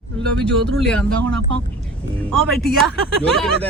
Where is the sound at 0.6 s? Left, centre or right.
Right.